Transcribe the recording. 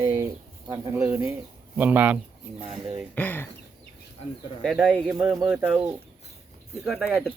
ทางข้างលើនេះ มันมาน มาเลย อันตราย แต่ได้គេមើលមើលទៅគឺក៏ដីឲ្យ។